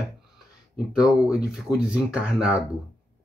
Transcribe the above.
Então ele ficou desencarnado.